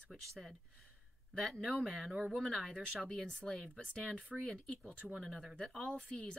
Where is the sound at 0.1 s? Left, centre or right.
Centre.